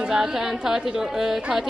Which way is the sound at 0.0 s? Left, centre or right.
Right.